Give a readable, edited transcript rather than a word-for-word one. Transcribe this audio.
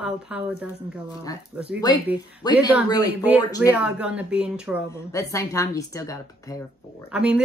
Our power doesn't go off. Because we've been really fortunate. We are going to be in trouble. But at the same time, you still got to prepare for it. I mean,